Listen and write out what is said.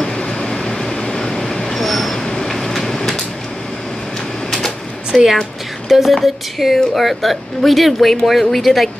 So yeah, those are the two, or the, we did way more. We did like